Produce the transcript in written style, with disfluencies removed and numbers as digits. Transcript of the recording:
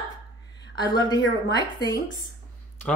I'd love to hear what Mike thinks.